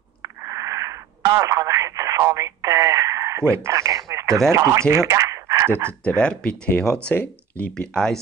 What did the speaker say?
Ah, das kann ich jetzt so nicht Gut. sagen. Der Wert bei THC liegt bei